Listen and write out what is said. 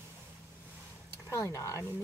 Probably not. I mean,